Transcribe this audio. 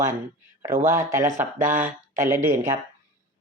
วัน หรือว่าแต่ละสัปดาห์แต่ละเดือนครับ